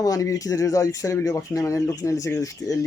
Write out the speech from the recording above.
Ama hani 1-2 derece daha yükselebiliyor. Bak şimdi hemen 59 58'e düştü.